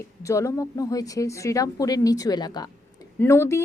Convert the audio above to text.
জলমগ্ন হয়েছে শ্রীরামপুরের নিচু এলাকা। নদী।